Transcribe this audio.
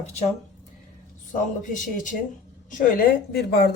Yapacağım. Susamlı pişi için şöyle bir bardak.